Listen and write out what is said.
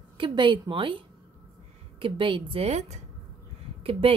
كباية مي، كباية زيت، كباية.